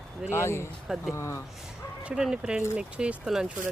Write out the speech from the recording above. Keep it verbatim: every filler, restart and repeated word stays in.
బిర్యానీ అది. చూడండి ఫ్రెండ్, మీకు చూపిస్తున్నాను చూడండి.